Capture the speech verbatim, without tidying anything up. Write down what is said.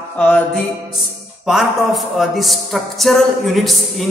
The part of the structural units in.